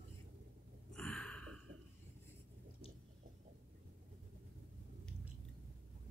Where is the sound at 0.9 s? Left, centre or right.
Centre.